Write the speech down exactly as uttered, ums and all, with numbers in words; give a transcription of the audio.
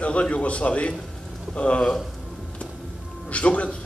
Edhe në Jugosllavi zhduket.